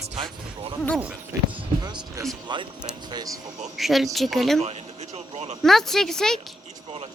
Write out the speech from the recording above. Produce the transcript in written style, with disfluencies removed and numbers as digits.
Dur. Şöyle çekelim. Nasıl çeksek?